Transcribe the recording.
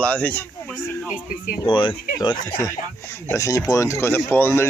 Лазить. От таке. Я ще не помню, таке заповнено.